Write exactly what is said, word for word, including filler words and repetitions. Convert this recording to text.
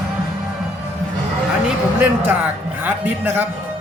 อันนี้ผมเล่นจากฮาร์ดดิสก์นะครับ